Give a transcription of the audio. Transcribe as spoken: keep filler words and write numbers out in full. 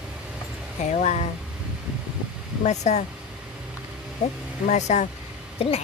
Hiệu uh, Mercer, Mercer chính hãng.